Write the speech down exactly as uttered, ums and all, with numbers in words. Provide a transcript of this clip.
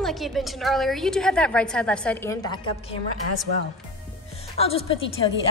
Like you had mentioned earlier, you do have that right side, left side, and backup camera as well. I'll just put the tailgate